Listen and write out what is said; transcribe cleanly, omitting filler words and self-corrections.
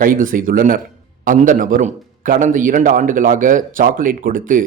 கைது செய்துள்ளனர். அந்த நபரும் கடந்த 2 ஆண்டுகளாக சாக்லேட் கொடுத்து